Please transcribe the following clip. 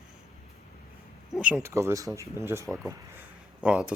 Muszę tylko wyschnąć i będzie spoko. O, a to.